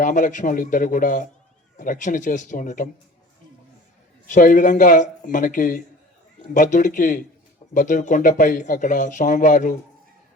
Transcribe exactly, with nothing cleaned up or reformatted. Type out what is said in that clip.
రామలక్ష్మణులు ఇద్దరు కూడా రక్షణ చేస్తూ ఉండటం. సో ఈ విధంగా మనకి భద్రుడికి భద్రుడి కొండపై అక్కడ స్వామివారు.